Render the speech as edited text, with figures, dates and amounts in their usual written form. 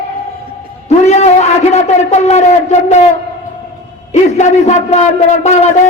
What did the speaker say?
দুনিয়া ও আখিরাতের কল্যাণের জন্য ইসলামী ছাত্র আন্দোলন বাংলাদেশ।